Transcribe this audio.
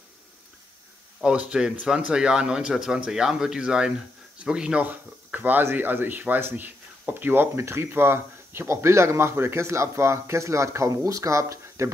Aus den 20er Jahren, 1920er Jahren wird die sein. Ist wirklich noch quasi, also ich weiß nicht, ob die überhaupt in Betrieb war. Ich habe auch Bilder gemacht, wo der Kessel ab war. Kessel hat kaum Ruß gehabt. Der